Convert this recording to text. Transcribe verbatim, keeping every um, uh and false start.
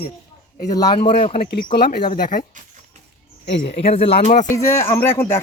এই যে লার্ন মোরে ওখানে ক্লিক করলাম, এই যে আমি দেখাই, এই যে এখানে যে লার্ন মোর আছে, এই যে আমরা এখন।